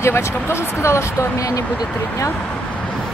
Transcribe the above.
Девочкам тоже сказала, что меня не будет 3 дня.